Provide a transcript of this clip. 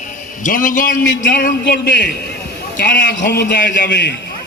জনগণ নির্ধারণ করবে কারা ক্ষমতায় যাবে।